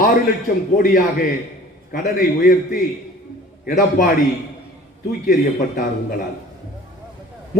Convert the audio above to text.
6 லட்சம் கோடியாக கடனை உயர்த்தி எடப்பாடி தூக்கி எறியப்பட்டார் உங்களால்.